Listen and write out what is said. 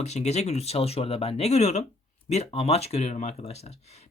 için gece gündüz çalışıyor da ben ne görüyorum? Bir amaç görüyorum arkadaşlar.